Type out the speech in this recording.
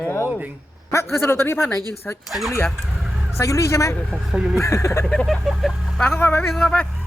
จริง ภาคคือสรุปตอนนี้ภาคไหนยิงซายุรี่เหรอ ซายุรี่ใช่ไหม ซายุริ ไปเข้าไปพี่เข้าไป